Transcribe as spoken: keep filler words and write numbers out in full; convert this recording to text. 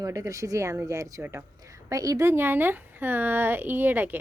അങ്ങോട്ട് കൃഷി ചെയ്യാമെന്ന് വിചാരിച്ചു കേട്ടോ. അപ്പം ഇത് ഞാൻ ഈയിടയ്ക്ക്.